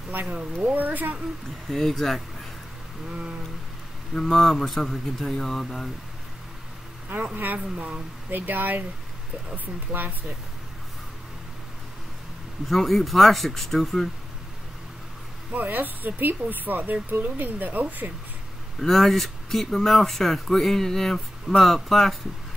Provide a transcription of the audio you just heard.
Like a war or something? Exactly. Your mom or something can tell you all about it. I don't have a mom. They died from plastic. You don't eat plastic, stupid. Well, that's the people's fault. They're polluting the oceans. No, just keep your mouth shut. Quit eating the damn plastic.